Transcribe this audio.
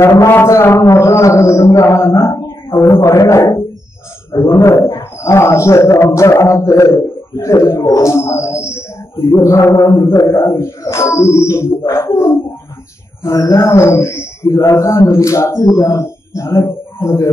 ധർമാർത്ഥകാമ മോക്ഷങ്ങളൊക്കെ കിട്ടുന്നതാണെന്ന് അവർ പറയണേ. അതുകൊണ്ട് ആ ക്ഷേത്രം പുരാണത്തെ ഉച്ചരിച്ചു പോകണം. ദിവസവും കേൾക്കാൻ കാത്തിരിക്കുന്നു. എല്ലാവരും ഇത് കേൾക്കാൻ വേണ്ടി കാത്തിരിക്കണം. ഞാൻ.